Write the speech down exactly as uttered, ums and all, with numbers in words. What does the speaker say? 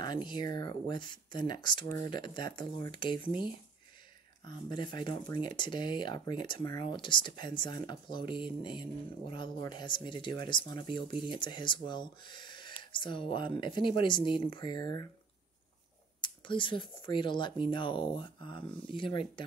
On here with the next word that the Lord gave me. Um, but if I don't bring it today, I'll bring it tomorrow. It just depends on uploading and what all the Lord has me to do. I just want to be obedient to His will. So um, if anybody's needing prayer, please feel free to let me know. Um, you can write down.